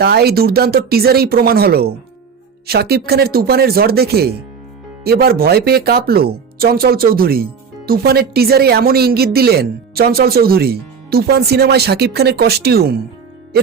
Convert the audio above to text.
তাই দুর্দান্ত টিজারেই প্রমাণ হলো। শাকিব খানের তুফানের ঝড় দেখে এবার ভয় পেয়ে কাঁপল চঞ্চল চৌধুরী। তুফানের টিজারে এমনই ইঙ্গিত দিলেন চঞ্চল চৌধুরী। তুফান সিনেমায় শাকিব খানের কস্টিউম।